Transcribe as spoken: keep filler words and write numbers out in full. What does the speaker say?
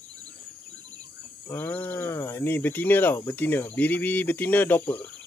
Ah, ini betina tau, betina. Biri-biri betina Dorper.